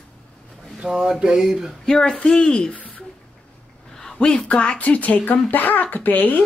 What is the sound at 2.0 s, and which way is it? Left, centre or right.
Speech, centre.